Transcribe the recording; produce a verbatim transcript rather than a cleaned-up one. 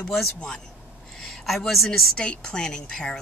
Was one. I was an estate planning paralegal.